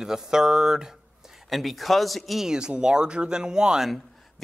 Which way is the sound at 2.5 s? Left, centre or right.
Centre.